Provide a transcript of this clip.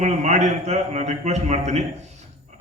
ಮಾಡಿ ಅಂತ ನಾನು ರಿಕ್ವೆಸ್ಟ್ ಮಾಡ್ತೀನಿ.